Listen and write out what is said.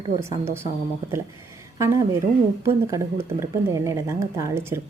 ஒரு சந்தோஷம் அவங்க முகத்தில். ஆனால் வெறும் உப்பு, இந்த கடுகு உளுத்தம் பருப்பு இந்த எண்ணெயில் தாங்க தாளிச்சிருப்போம்.